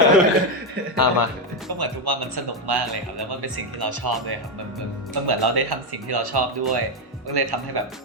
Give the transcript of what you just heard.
อ่ะมา ก็เหมือนทุกวันมันสนุกมากเลยครับ แล้วมันเป็นสิ่งที่เราชอบด้วยครับมันเหมือนเราได้ทำสิ่งที่เราชอบด้วยก็เลยทำให้แบบ